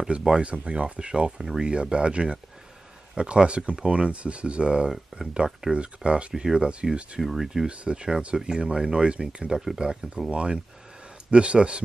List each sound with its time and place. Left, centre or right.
0.1 s speech: centre
0.4 s speech: right
1.4 s speech: centre
1.7 s speech: right
7.2 s speech: centre
7.6 s speech: right